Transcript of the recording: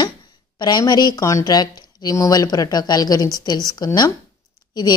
Primary contract removal protocol గురించి తెలుసుకుందాం. ఇది.